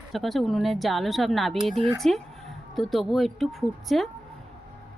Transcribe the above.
কষা উনুনের জালও সব নামিয়ে দিয়েছি, তো তবুও একটু ফুটছে।